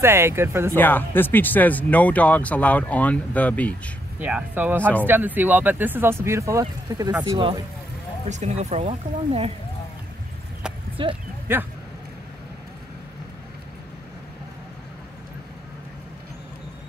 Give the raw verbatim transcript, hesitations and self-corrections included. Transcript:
Say good for the soul. Yeah, this beach says no dogs allowed on the beach. Yeah, so we'll have so, to stay on the seawall, but this is also beautiful. Look, look at the seawall. We're just gonna go for a walk along there. Let's do it. Yeah.